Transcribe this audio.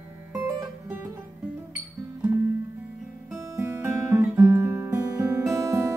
(no speech)